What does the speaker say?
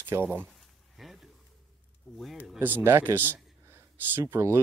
Killed him. Had to. Where? His neck is super loose.